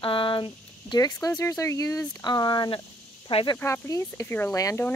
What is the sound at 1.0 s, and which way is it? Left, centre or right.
Speech, left.